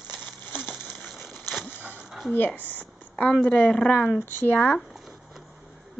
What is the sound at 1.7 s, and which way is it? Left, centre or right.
Music, left.